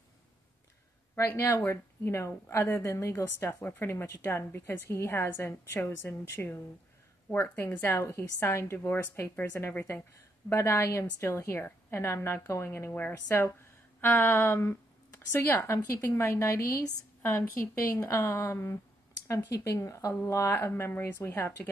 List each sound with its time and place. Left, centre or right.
1.1 s a woman's voice: left
3.9 s a woman's voice: left
4.3 s a woman's voice: left
14.0 s speech: left
15.6 s a woman's voice: left